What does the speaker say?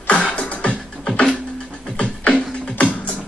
(no speech)